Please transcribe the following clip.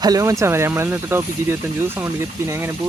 Hello മച്ചാമാരെ, നമ്മൾ ഇന്നത്തെ ടോപ്പിക് 25 ദിവസം കൊണ്ട് ഗപ്പിനെ എങ്ങനെ.